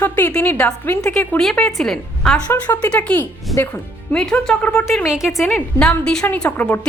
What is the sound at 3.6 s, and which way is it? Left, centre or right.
Speech, left.